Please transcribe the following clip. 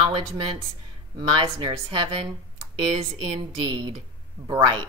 Acknowledgements, Mizner's Heaven is indeed bright.